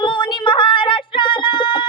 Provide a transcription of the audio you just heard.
मुनी महाराष्ट्राला.